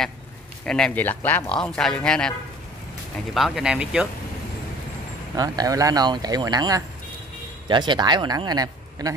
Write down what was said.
Anh em gì lặt lá bỏ không sao chứ ha anh em. Này thì báo cho anh em biết trước. Đó, tại lá non chạy ngoài nắng á, chở xe tải ngoài nắng anh em, cái nó.